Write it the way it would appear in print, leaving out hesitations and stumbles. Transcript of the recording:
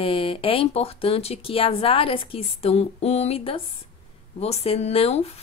É importante que as áreas que estão úmidas, você não